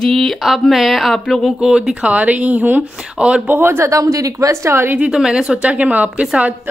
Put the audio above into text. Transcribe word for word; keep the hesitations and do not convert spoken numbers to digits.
जी अब मैं आप लोगों को दिखा रही हूँ और बहुत ज़्यादा मुझे रिक्वेस्ट आ रही थी, तो मैंने सोचा कि मैं आपके साथ।